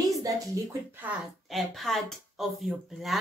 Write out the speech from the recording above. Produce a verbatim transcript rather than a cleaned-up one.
Is that liquid part, uh, part of your blood.